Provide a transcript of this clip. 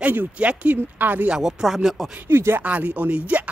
And you just keep adding our problem up. You just adding on it, just